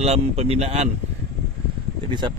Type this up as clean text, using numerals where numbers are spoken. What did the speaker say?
Dalam pembinaan. Jadi siapa